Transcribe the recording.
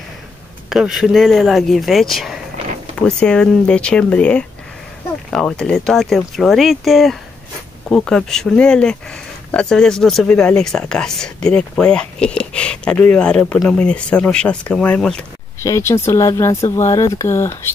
Căpșunele la ghiveci, puse în decembrie. Ia uite-le toate înflorite, cu căpșunele. Dar să vedeți că o să vină Alexa acasă, direct pe ea. Dar nu eu arăt până mâine să se înroșească mai mult. Și aici în solar vreau să vă arăt că